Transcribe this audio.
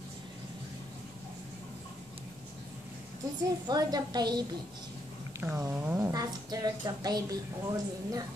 This is for the baby. Oh. After the baby growing up.